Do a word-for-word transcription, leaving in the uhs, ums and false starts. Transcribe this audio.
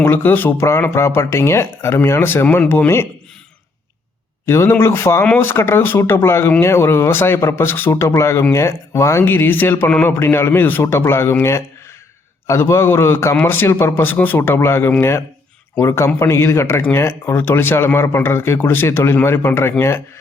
உங்களுக்கு சூப்பரான ப்ராப்பர்ட்டிங்க. அருமையான செம்மண் பூமி. இது வந்து உங்களுக்கு ஃபார்ம் ஹவுஸ் கட்டுறதுக்கு சூட்டபிள் ஆகுங்க. ஒரு விவசாய பர்பஸ்க்கு சூட்டபிள் ஆகுங்க. வாங்கி ரீசேல் பண்ணணும் அப்படின்னாலுமே இது சூட்டபிள் ஆகுங்க. அதுபோக ஒரு கமர்ஷியல் பர்பஸுக்கும் சூட்டபிள் ஆகுங்க. ஒரு கம்பெனி இது கட்டுறக்குங்க, ஒரு தொழிற்சாலை மாதிரி பண்ணுறதுக்கு, குடிசை தொழில் மாதிரி பண்ணுறதுக்குங்க.